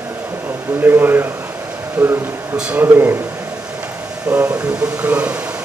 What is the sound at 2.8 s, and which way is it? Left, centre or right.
Speech, right.